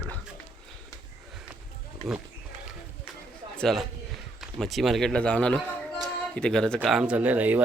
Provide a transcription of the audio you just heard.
चला, मच्छी मार्केटला जाऊन आलो. इथे घराचं काम चाललं आहे रविवार.